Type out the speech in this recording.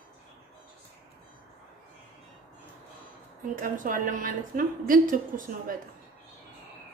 እንቀምሰዋለን ማለት ነው። ግን ትኩስ ነው በጣም።